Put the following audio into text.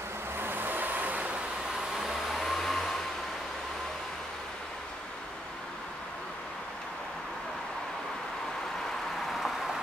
(no speech)